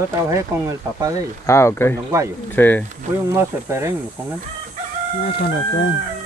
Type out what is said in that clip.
Yo trabajé con el papá de ellos. Ah, ok. Con Don Guayo. Sí. Fui un mozo perenne con él. Ah, con razón.